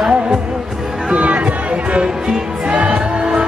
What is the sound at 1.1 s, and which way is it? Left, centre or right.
Music, right.